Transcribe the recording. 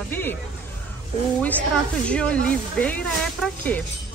Fabi, o extrato de oliveira é pra quê?